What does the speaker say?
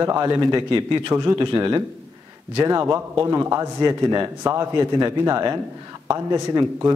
Alemindeki bir çocuğu düşünelim. Cenab-ı Hak onun aziyetine, zafiyetine binaen annesinin